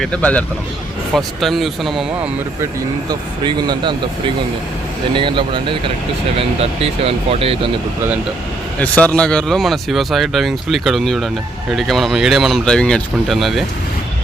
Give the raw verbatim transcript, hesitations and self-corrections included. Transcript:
అయితే బయలుదేరుతున్నాం. First time చూస్తున్నామమ్మ, Ameerpet ఇంత ఫ్రీగా ఉందంటే అంత ఫ్రీగా ఉంది. ఎన్ని గంటలప్పుడు అంటే ఇది correct seven thirty seven forty అవుతుంది ఇప్పుడు ప్రజెంట్. ఎస్ఆర్ నగర్లో మన శివసాయి డ్రైవింగ్ స్కూల్ ఇక్కడ ఉంది చూడండి. ఏడికే మనం ఏడే మనం డ్రైవింగ్ నేర్చుకుంటున్నది.